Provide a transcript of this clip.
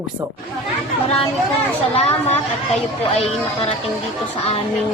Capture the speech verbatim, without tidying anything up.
Puso. Marami pong salamat at kayo po ay nakarating dito sa aming.